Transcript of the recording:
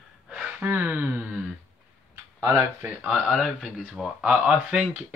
I don't think it's right. I think.